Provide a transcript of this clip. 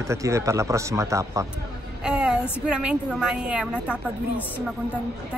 Aspettative per la prossima tappa? Sicuramente domani è una tappa durissima con